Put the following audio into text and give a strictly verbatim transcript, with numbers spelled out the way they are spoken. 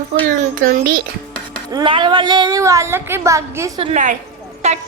ఉంటుంది. నడవలేని వాళ్ళకి బగ్గీస్ ఉన్నాయి.